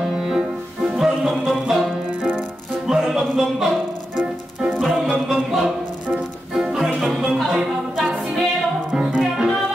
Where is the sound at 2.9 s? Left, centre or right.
Centre.